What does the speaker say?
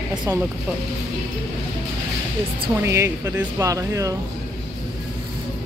That's what I'm looking for. It's 28 for this bottle here.